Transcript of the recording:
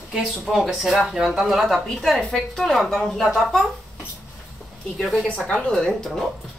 Que supongo que será levantando la tapita. En efecto, levantamos la tapa y creo que hay que sacarlo de dentro, ¿no?